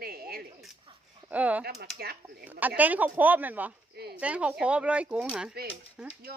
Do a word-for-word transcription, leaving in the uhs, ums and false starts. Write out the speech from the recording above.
แหน่เลย เออ ก็มาจับเลย อันเต้นเขาโคบแม่นบ่เต้นเขาโคบเลยกุ้งฮะ เป้